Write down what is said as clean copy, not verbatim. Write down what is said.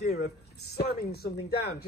Idea of slamming something down.